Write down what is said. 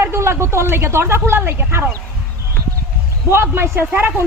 দূর লাগবো তোর লেগে, দরজা খোলার লেগে। খারো বদমাইশা সেরা কোন।